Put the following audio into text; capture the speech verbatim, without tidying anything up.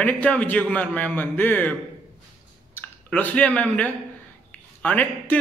Vanitha Vijayakumar ma'am வந்து லொஸ்லியா மேம்ட அனைத்து.